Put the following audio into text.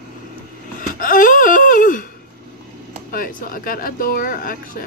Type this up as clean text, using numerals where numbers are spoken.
Alright, so I got a door. Actually,